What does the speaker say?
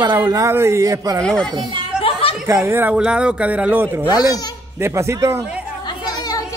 Para un lado y es para el otro. Cadera a un lado, cadera al otro. Dale, despacito.